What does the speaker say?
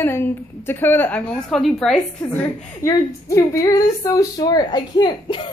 And Dakota, I've almost called you Bryce because your beard is so short. I can't.